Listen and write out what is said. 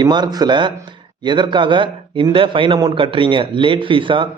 ரிமார்க்ஸில் எதற்காக இந்த fine amount கட்டுறீங்க, லேட் ஃபீஸா?